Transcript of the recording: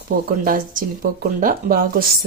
పోకుండా చినిపోకుండా బాగా వస్తుంది.